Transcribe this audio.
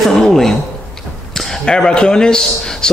Ruling. Everybody clear on this? So.